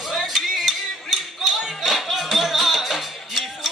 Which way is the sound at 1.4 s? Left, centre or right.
Centre.